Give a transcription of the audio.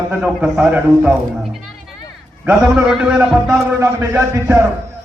ఒక్కసారి అడుగుతా ఉన్నాను. గతంలో 2014లో నాకు మెజార్టీ ఇచ్చారు.